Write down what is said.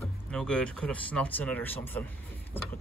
No good. Could have snots in it or something. Let's put